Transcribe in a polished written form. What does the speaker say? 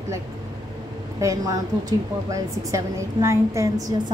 Like 10, 1, 2, 3, 4, 5, 6, 7, 8, 9, 10, just.